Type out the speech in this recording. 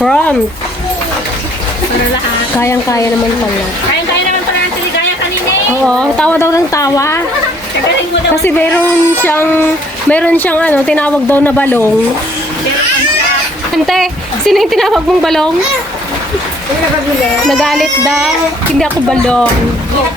Front. Para lahat. Kayang-kaya naman pala. Kayang-kaya naman pala ng Tiligaya kanina eh. Oo, tawa daw ng tawa. Kagaling mo daw. Kasi meron siyang ano, tinawag daw na balong. Ante, sino yung tinawag mong balong? Nagalit daw. Hindi ako balong.